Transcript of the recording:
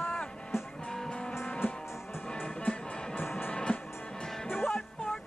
You want four?